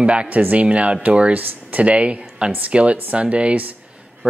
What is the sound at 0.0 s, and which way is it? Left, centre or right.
Speech, right.